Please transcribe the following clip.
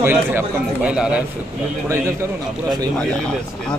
आपका मोबाइल आ रहा है, थोड़ा इधर करो ना, पूरा फ्रेम आ जाएगा।